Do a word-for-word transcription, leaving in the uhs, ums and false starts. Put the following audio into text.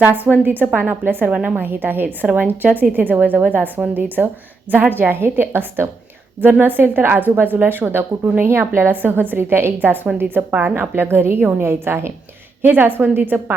जास्वंदीचं पान आपल्या सर्वांना माहीत आहे. सर्वांच्याच इथे जवळजवळ जास्वंदीचं झाड जे आहे ते असतं. जर नसेल तर आजूबाजूला शोधा, कुठूनही आपल्याला सहजरित्या एक जास्वंदीचं पान आपल्या घरी घेऊन यायचं आहे. हे जास्वंदीचं पान.